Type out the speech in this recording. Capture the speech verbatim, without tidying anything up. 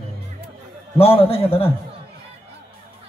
Lo là này hiện tại này.